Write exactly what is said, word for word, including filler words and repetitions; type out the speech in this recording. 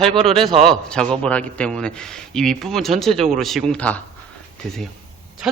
탈거를 해서 작업을 하기 때문에 이 윗부분 전체적으로 시공 다 되세요.